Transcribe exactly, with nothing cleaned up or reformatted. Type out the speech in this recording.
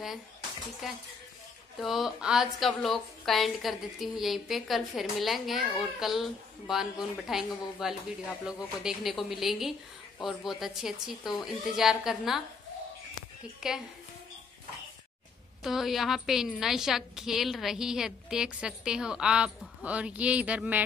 है, ठीक है। तो आज का व्लॉग का एंड कर देती हूँ यहीं पे। कल फिर मिलेंगे और कल बान बून बैठाएंगे, वो वाली वीडियो आप लोगों को देखने को मिलेंगी और बहुत अच्छी अच्छी, तो इंतज़ार करना, ठीक है। तो यहाँ पे नाइशा खेल रही है, देख सकते हो आप। और ये इधर मैट।